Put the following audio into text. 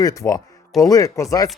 Битва, коли козацькі